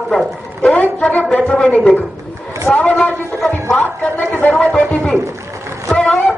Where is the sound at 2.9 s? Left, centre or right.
Centre.